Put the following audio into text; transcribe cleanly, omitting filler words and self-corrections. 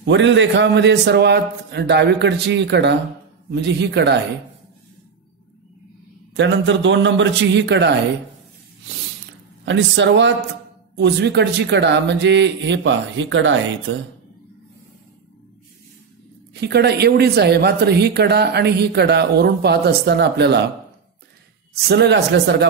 वरील देखाव्यामध्ये सर्वात डावीकडची कडा म्हणजे ही कडा आहे, त्यानंतर 2 नंबरची ही कडा आहे आणि सर्वात उजवीकडची कडा म्हणजे हे पहा, ही कडा आहे इथं. ही कडा एवढीच आहे, मात्र ही कडा आणि ही कडा वरून पाहत असताना आपल्याला सलग असल्यासारखा.